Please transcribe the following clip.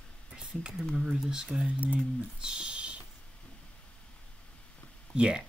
I think I remember this guy's name. It's... Yeah,